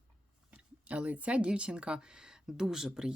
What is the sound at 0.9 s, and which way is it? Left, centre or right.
A woman's voice, right.